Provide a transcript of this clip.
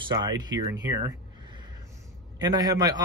Side here and here. And I have my